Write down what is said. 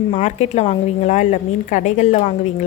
மார்க்கெட்டில் வாங்குவீங்களா இல்லை மீன் கடைகளில் வாங்குவீங்களா?